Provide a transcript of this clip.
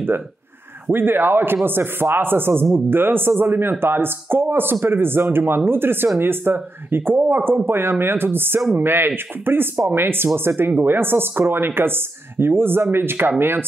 O ideal é que você faça essas mudanças alimentares com a supervisão de uma nutricionista e com o acompanhamento do seu médico, principalmente se você tem doenças crônicas e usa medicamentos.